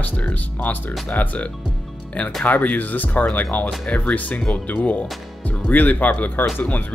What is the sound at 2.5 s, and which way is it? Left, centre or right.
Speech, left.